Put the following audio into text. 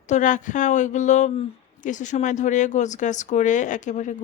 তো রাখা ওইগুলো কিছু সময় ধরে গোছগাছ করে একেবারে।